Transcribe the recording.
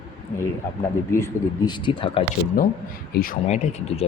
এই আপনাদের বৃহস্পতির দৃষ্টি থাকার জন্য এই সময়টা কিন্তু।